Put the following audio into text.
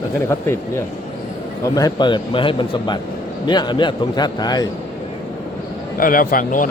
แต่แค่นี้เขาติดเนี่ย เขาไม่ให้เปิดไม่ให้มันสะบัดเนี่ยอันเนี้ยธงชาติไทย แล้วฝั่งโน้น